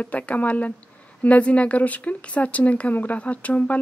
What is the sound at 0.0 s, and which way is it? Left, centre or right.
Speech, left.